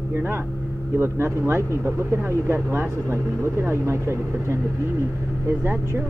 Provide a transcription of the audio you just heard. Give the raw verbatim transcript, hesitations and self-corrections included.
You're not. You look nothing like me, but look at how you got glasses like me. Look at how you might try to pretend to be me. Is that true?